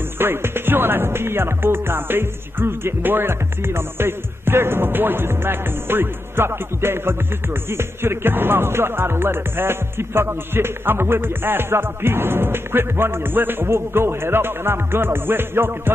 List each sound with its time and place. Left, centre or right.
0.2 s music: right